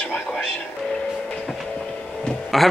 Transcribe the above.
My question. I have.